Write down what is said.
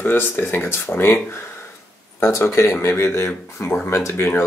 They think it's funny. That's okay. Maybe they weren't meant to be in your